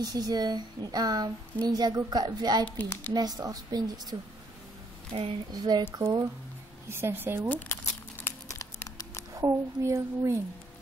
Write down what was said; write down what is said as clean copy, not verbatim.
This is a Ninjago card VIP, Master of Spinjitzu, and it's very cool. It's Sensei Wu. Who will win?